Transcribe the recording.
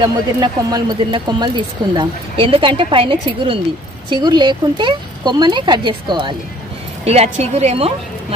ముదిరిన కొమ్మలు తీసుకుందాం, ఎందుకంటే పైన చిగురు ఉంది. చిగురు లేకుంటే కొమ్మనే కట్ చేసుకోవాలి. ఇక చిగురేమో.